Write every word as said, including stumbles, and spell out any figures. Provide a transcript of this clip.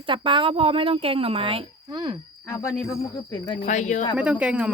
จับปลาก็พอไม่ต้องแกงหน่อไม้ อืม เอาบันนี้บ่มันคือเป็นบันนี้ ค่อยเยอะ ไม่ต้องแกงหน่อ